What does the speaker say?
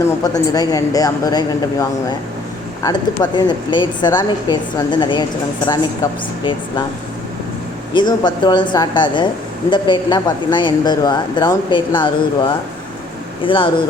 35 ரூபாய்க்கு ரெண்டு, 50 ரூபாய்க்கு ரெண்டு அப்படி வாங்குவேன். அடுத்து பார்த்தீங்கன்னா இந்த plate, ceramic plates வந்து நிறைய வச்சுருக்காங்க. Ceramic cups, பிளேட்ஸ்லாம். இதுவும் 10 ரூபாலேருந்து ஸ்டார்ட் ஆகுது. இந்த பிளேட்லாம் பார்த்தீங்கன்னா 80 ரூபா. இந்த ரவுண்ட் பிளேட்லாம் 60 ரூபா. இதெல்லாம் 60.